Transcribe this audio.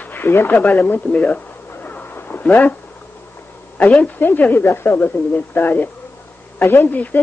E a gente trabalha muito melhor. Não é? A gente sente a vibração das indumentárias. A gente